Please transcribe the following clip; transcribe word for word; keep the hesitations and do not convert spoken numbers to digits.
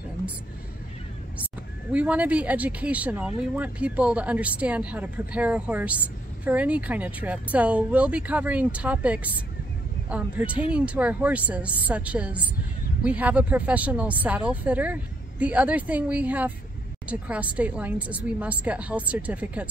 We want to be educational. We want people to understand how to prepare a horse for any kind of trip. So we'll be covering topics um, pertaining to our horses, such as we have a professional saddle fitter. The other thing we have to cross state lines is we must get health certificates.